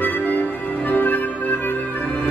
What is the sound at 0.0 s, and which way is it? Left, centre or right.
Music, left.